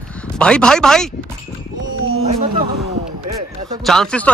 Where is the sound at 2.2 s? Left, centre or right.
Centre.